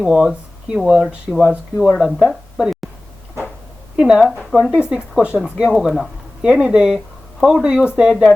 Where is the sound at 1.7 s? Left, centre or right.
Centre.